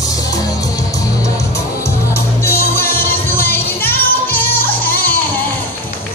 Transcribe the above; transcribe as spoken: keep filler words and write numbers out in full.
The world is waiting on you. Hey.